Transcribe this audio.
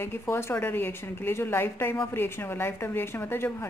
कि first order reaction के लिए जो life time of reaction होगा, life time reaction मतलब जब।